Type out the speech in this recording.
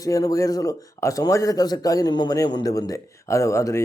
ಬಗೆಹರಿಸಲು ಆ ಸಮಾಜದ ಕೆಲಸಕ್ಕಾಗಿ ನಿಮ್ಮ ಮನೆಯ ಮುಂದೆ ಬಂದೆ. ಆದರೆ.